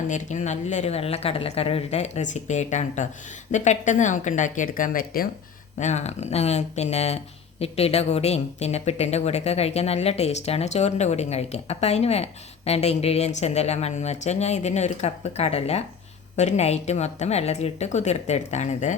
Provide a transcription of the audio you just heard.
വന്നിരിക്കുന്നത് നല്ലൊരു വെള്ള കടലക്കറിയുടെ റെസിപ്പി ആയിട്ടാണ് കേട്ടോ. ഇത് പെട്ടെന്ന് നമുക്ക് ഉണ്ടാക്കിയെടുക്കാൻ പറ്റും. പിന്നെ ഇഡ്ഡലിയുടെ കൂടെയും പിന്നെ പിട്ടിന്റെ കൂടെയൊക്കെ കഴിക്കാൻ നല്ല ടേസ്റ്റാണ്. ചോറിന്റെ കൂടെയും കഴിക്കാം. അപ്പോൾ അതിന് വേണ്ട ഇൻഗ്രീഡിയൻസ് എന്തെല്ലാമാണെന്ന് വെച്ചാൽ, ഞാൻ ഇതിനൊരു കപ്പ് കടല ഒരു നൈറ്റ് മൊത്തം വെള്ളത്തിലിട്ട് കുതിർത്തെടുത്താണിത്.